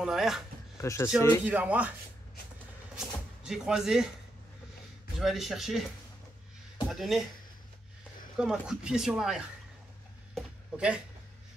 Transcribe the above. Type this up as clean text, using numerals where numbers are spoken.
En arrière. Pas Je tire le gui vers moi. J'ai croisé. Je vais aller chercher à donner comme un coup de pied sur l'arrière. Ok?